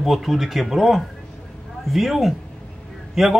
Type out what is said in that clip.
Tudo e quebrou? Viu? E agora?